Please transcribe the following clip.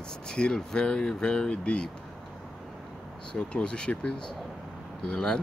It's still very, very deep. So close the ship is to the land.